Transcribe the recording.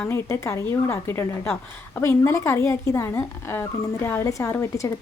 ഇട്ട് കറിയും കൂടെ ആക്കിയിട്ടുണ്ട് കേട്ടോ. അപ്പോൾ ഇന്നലെ കറിയാക്കിയതാണ്. പിന്നെ ഇന്ന് രാവിലെ ചാറ് വറ്റിച്ചെടുത്ത്.